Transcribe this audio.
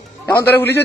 এখন তোরে পুলিশে।